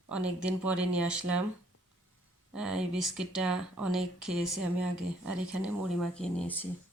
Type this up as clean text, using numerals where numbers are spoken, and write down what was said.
অনেক দিন পরে নিয়ে আসলাম। এই বিস্কিটটা অনেক খেয়েছি আমি আগে। আর এখানে মুড়ি মাখিয়ে নিয়েছি।